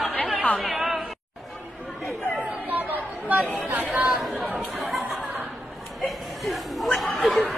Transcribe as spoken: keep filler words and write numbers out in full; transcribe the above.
哎，好了。